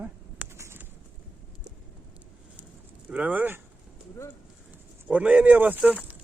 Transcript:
İbrahim abi. Kornaya niye bastın?